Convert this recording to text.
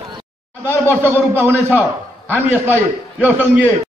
आधार वर्षको रूपमा हुनेछ। हामी यसलाई यो सङ्घीय।